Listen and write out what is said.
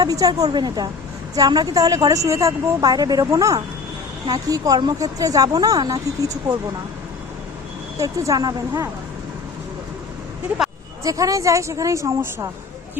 বিচার করবেন এটা, যে আমরা কি তাহলে ঘরে শুয়ে থাকবো, বাইরে বেরোবো না, নাকি কর্মক্ষেত্রে যাব না, নাকি কিছু করব না, তো একটু জানাবেন। হ্যাঁ, যদি যেখানে যাই সেখানেই সমস্যা। কি।